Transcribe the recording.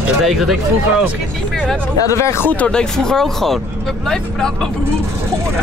Dat deed ik vroeger ook. Misschien niet meer hebben. Ja, dat werkt goed hoor. Dat deed ik vroeger ook gewoon. We blijven praten over hoe goor.